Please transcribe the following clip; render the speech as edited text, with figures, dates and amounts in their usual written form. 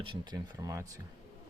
Інформацію.